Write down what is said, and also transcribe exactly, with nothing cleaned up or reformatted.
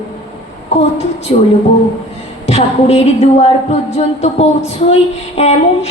কত চলবো, ঠাকুরের দুয়ার পর্যন্ত পৌঁছই এমন।